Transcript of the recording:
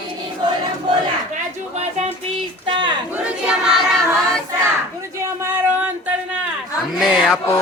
કાજુ બદામ પિસ્તા, ગુરુજી અમારા હસતા, ગુરુજી અમારો અંતરના. અમને આપો.